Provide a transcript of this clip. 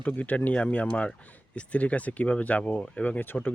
Guitar নিয়ে আমি আমার স্ত্রীর কাছে কীভাবে যাব এবং এই ছোট।